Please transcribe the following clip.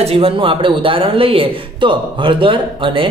જીવનનું આપણે ઉદાહરણ લઈએ તો હળદર અને